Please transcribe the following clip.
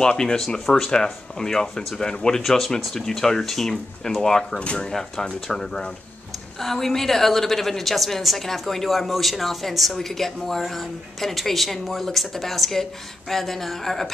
Sloppiness in the first half on the offensive end. What adjustments did you tell your team in the locker room during halftime to turn it around? We made a little bit of an adjustment in the second half, going to our motion offense so we could get more penetration, more looks at the basket, rather than our